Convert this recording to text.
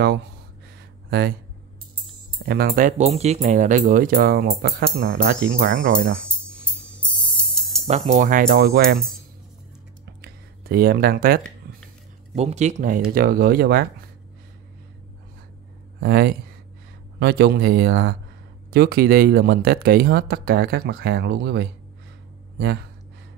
Đây, em đang test 4 chiếc này là để gửi cho một bác khách nè, đã chuyển khoản rồi nè. Bác mua hai đôi của em thì em đang test 4 chiếc này để cho gửi cho bác. Đấy. Nói chung thì là trước khi đi là mình test kỹ hết tất cả các mặt hàng luôn quý vị nha.